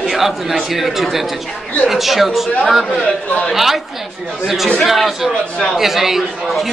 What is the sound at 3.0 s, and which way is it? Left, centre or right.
Speech, left.